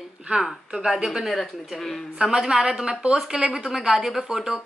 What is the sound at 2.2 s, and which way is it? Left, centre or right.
A woman's voice, centre.